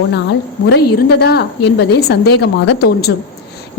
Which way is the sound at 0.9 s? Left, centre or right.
Left.